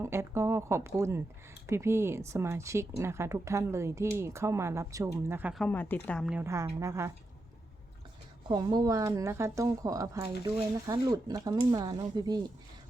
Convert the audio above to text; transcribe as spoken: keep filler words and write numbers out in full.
แอดก็ขอบคุณพี่ๆสมาชิกนะคะ ทุกท่านเลยที่เข้ามารับชมนะคะ เข้ามาติดตามแนวทางนะคะ ของเมื่อวานนะคะ ต้องขออภัยด้วยนะคะ หลุดนะคะไม่มาเนาะพี่ๆ